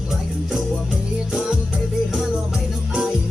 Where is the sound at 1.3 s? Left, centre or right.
Centre.